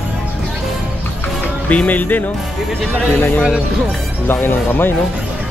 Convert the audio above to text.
Female din, no? Tingnan nyo, laki ng kamay, no?